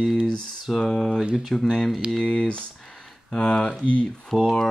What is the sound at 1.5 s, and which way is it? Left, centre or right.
Mantra, centre.